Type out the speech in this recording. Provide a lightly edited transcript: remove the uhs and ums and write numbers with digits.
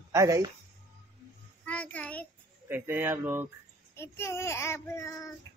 Hi guys. Hi guys. कैसे हैं आप लोग? कैसे हैं आप लोग?